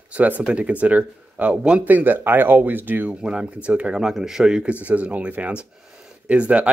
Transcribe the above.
So that's something to consider. One thing that I always do when I'm concealed carrying, I'm not going to show you because this isn't OnlyFans, is that I